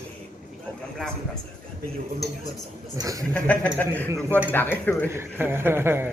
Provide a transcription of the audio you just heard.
สิขมลำๆ ครับ ไปอยู่กับลุงพล ลุงพลดังเลย